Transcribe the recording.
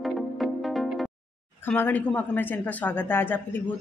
खमागणी को आपका मेरे चैनल पर स्वागत है। आज आपके लिए बहुत